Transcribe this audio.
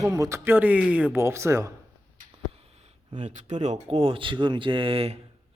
뭐 특별히 뭐 없어요. 네, 특별히 없고 지금 이제.